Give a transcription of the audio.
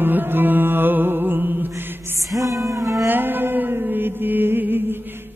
Sevdi.